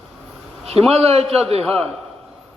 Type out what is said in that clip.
हिमालयाच्या देहात.